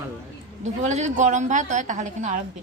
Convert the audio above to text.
দুপুরবেলা যদি গরম ভাত হয় তাহলে কিন্তু আরো।